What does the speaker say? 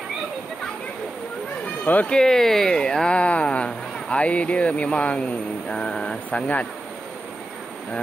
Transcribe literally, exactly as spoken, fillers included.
Okey, ah, air dia memang ah, sangat.